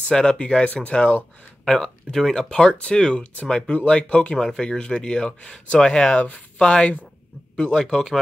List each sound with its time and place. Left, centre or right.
0.1 s speech: centre
6.1 s speech: left
6.6 s speech: centre